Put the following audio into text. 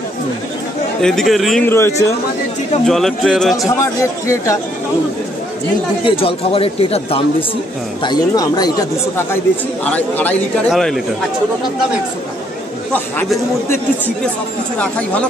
এদিকে রিং রয়েছে, জলের ট্রে রয়েছে। খাবারের ট্রেটা মুখ ঢুকে জলখাবারের ট্রেটার দাম বেশি, তাই জন্য আমরা এটা 200 টাকায় বেশি, 2.5 লিটারে। 2.5 লিটার। আর ছোটোটার দাম 100 টাকা। তো হাটের মধ্যে একটু চিপে সব কিছু রাখাই ভালো।